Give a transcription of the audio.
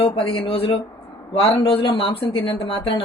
15 రోజులు, వారం రోజులు మాంసం తిన్నంత మాత్రాన.